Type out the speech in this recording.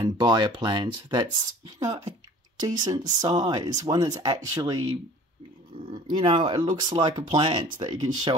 And buy a plant that's, you know, a decent size, one that's actually, you know, it looks like a plant that you can show